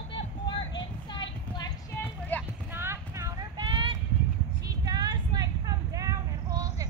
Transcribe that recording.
Bit more inside flexion where she's not counter bent. She does like come down and hold it.